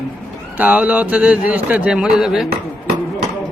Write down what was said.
তাহলে হচ্ছে যে জিনিসটা জ্যাম হয়ে যাবে।